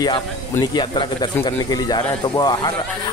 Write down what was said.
आप उन्हीं की यात्रा के दर्शन करने के लिए जा रहे हैं। तो वो हर